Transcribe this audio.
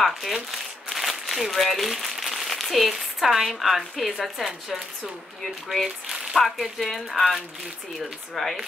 Packaged. She really takes time and pays attention to your great packaging and details, right?